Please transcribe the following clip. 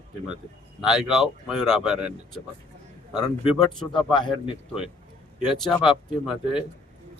बाबतीमध्ये, नायगाव मयूर अभयारण्याच्या बाबतीत, कारण बिबट सुद्धा बाहेर निघतोय, याच्या बाबतीमध्ये.